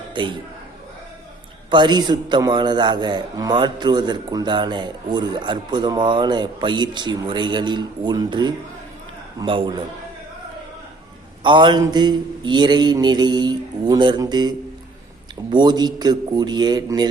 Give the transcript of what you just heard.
பரிசுத்தமானதாக மாற்றுவதற்குண்டான ஒரு அற்புதமான பயிற்சி முறைகளில் ஒன்று மௌனம். ஆழ்ந்து இறை நிலையை உணர்ந்து போதிக்கக்கூடிய.